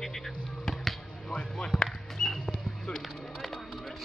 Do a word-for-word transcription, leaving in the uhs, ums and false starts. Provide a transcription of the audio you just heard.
Mooi, mooi. Sorry.